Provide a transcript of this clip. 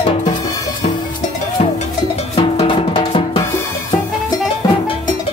(no speech)